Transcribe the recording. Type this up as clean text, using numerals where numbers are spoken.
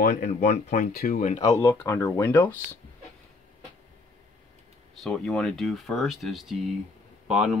And 1.2 in Outlook under Windows. So what you want to do first is the bottom